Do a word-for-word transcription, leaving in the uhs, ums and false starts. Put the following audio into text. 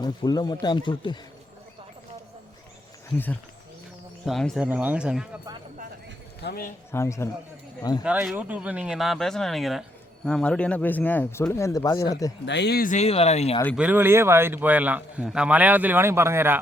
புல்லை மட்டும் அமுச்சு விட்டு. சாமி சார், சாமி சார், நான் வாங்க சாமி. சாமி சார் வாங்க. சார், யூடியூப்ல நீங்கள் நான் பேச நினைக்கிறேன். ஆ, மறுபடியும் என்ன பேசுங்க, சொல்லுங்கள் இந்த பாதுகாத்து. தயவு செய்து வராதீங்க, அதுக்கு பெருவழியே வாங்கிட்டு போயிடலாம். நான் மலையாளத்தில் வேணையும் പറഞ്ഞുതരാം.